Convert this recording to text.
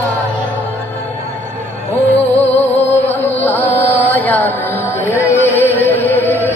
ও আল্লাহ, আমি কে?